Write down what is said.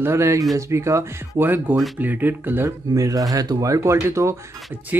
Colour है USB का वो है gold plated colour मिल रहा है। तो वायर क्वालिटी तो अच्छी।